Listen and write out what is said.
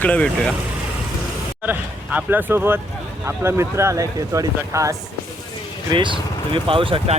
इकडे भेटूया. तर आपल्यासोबत आपला मित्र आलाय खेतवाडीचा खास क्रिश, तुम्ही पाहू शकता.